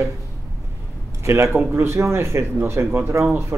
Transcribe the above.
Que la conclusión es que nos encontramos.